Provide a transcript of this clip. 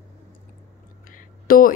तो।